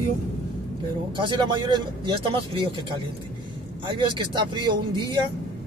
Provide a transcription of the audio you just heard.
Pero casi la mayoría ya está más frío que caliente. Hay veces que está frío un día.